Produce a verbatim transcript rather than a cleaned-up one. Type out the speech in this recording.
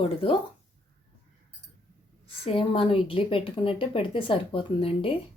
కూడదు. సేమ్ మనం ఇడ్లీ పెట్టుకున్నట్టే పెడితే సరిపోతుందండి.